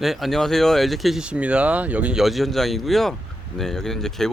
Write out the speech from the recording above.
네, 안녕하세요. LGKCC입니다. 여기는 여지 현장이고요. 네, 여기는 이제